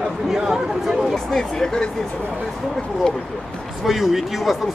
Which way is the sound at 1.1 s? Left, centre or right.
Centre.